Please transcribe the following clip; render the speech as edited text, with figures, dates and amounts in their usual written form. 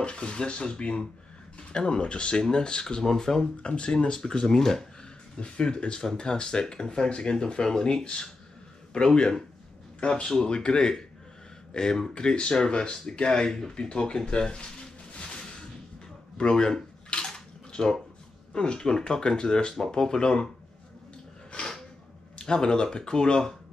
Because this has been, and I'm not just saying this because I'm on film, I'm saying this because I mean it. The food is fantastic, and thanks again to Dunfermline Eats. Brilliant, absolutely great. Great service. The guy I've been talking to, brilliant. So I'm just going to tuck into the rest of my poppadom, have another pakora.